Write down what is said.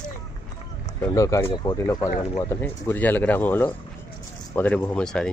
రెండో కాడిగా పోటీలో పాల్గొనబోతున్నాయి. గురిజాల గ్రామంలో మొదటి బహుమతి సాధించారు.